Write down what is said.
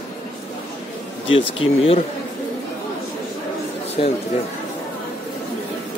Детский мир в центре.